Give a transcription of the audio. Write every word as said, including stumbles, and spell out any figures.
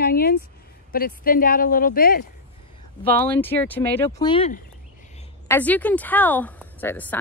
Onions, but it's thinned out a little bit. Volunteer tomato plant. As you can tell, sorry, the sun.